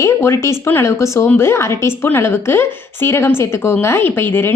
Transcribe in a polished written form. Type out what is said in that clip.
1 teaspoon அளவுக்கு சோம்பு, 1/2 teaspoon அளவுக்கு சீரகம் சேர்த்துக்கோங்க. இப்போ இது